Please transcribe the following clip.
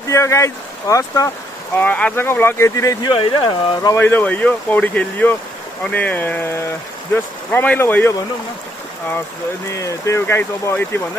थियो गाइज। हस् त, आजको भ्लग यति नै थियो होइन। रमाइलो भयो, पौडी खेलियो अनि जस रमाइलो भयो भनौँ न। अनि त्यही हो गाइज, अब यति भन्दा।